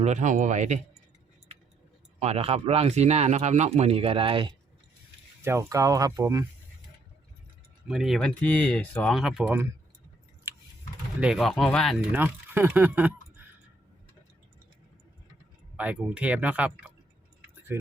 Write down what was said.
รถเฮาบ่ไหวเด้ ฮอดแล้วครับ รังสีนาเนาะครับเนาะ มื้อนี้ก็ได้ เจ้าเก่าครับผม มื้อนี้วันที่ 2 ครับผม เลขออกเมื่อวานนี่เนาะ ไปกรุงเทพฯ เนาะครับ